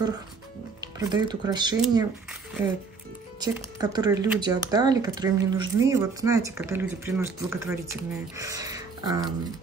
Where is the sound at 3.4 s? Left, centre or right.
Centre.